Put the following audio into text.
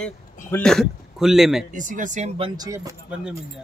खुले में। खुले में। इसी का सेम बंद चाहिए, बंद मिल जाएगा।